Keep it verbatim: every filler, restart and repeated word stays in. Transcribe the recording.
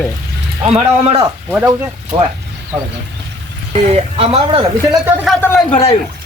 આમ હેડો, આમ હેડો. જવું છે. હોય. એ આ મારા રમેશ એટલે તો ખાતર લાઈન ભરાયું.